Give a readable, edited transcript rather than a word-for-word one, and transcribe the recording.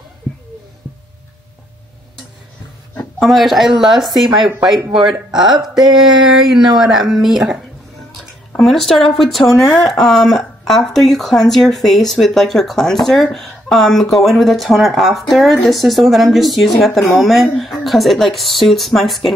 Oh my gosh, I love seeing my whiteboard up there. You know what I mean? Okay. I'm going to start off with toner. After you cleanse your face with like your cleanser, go in with a toner after. This is the one that I'm just using at the moment because it like suits my skin.